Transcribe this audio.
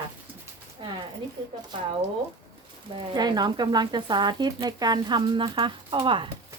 อันนี้คือกระเป๋า แบบ ยายหนอมกำลังจะสาธิตในการทำนะคะ เพราะว่า